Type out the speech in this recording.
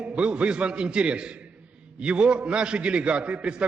Был вызван интерес. Его наши делегаты представляют.